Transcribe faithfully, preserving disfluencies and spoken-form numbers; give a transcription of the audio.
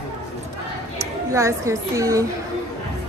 You guys can see.